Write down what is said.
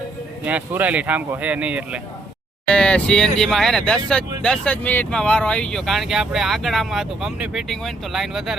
ત્યાં સુરાલી ઠામકો છે નહીં એટલે. સીએનજીમાં હે ને 10 જ મિનિટમાં વારો આવી ગયો, કારણ કે આપણે આગળ આમાં હતું, કંપની ફિટિંગ હોય ને તો લાઈન વધારે.